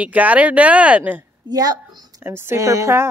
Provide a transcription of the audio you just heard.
You got her done. Yep. I'm super proud.